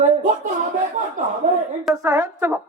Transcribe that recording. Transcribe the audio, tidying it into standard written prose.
করতে হবে, করতে হবে। সাহেব।